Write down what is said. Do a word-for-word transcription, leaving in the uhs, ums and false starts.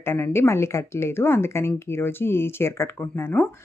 కట్టానండి, మళ్ళీ కట్టలేదు. అందుకని ఇంక ఈరోజు ఈ చీర కట్టుకుంటున్నాను.